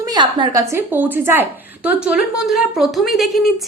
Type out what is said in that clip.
আপনার কাছে পৌঁছে যায়। তো চলুন বন্ধুরা, প্রথমেই দেখে নিচ্ছি।